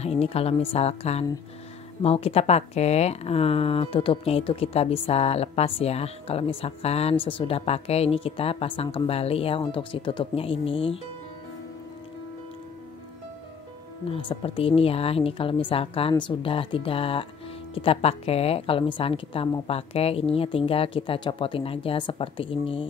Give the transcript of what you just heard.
Ini kalau misalkan mau kita pakai, tutupnya itu kita bisa lepas ya. Kalau misalkan sesudah pakai ini kita pasang kembali ya untuk si tutupnya ini. Nah, seperti ini ya. Ini kalau misalkan sudah tidak kita pakai, kalau misalkan kita mau pakai ini ya tinggal kita copotin aja seperti ini.